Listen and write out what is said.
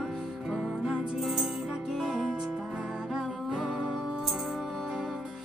同じだけ力を。